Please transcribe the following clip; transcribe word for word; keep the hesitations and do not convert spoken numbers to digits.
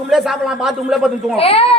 ரூம்லயே சாப்பிடலாம், பாத்ரூம்லயே பார்த்து தூங்கலாம்.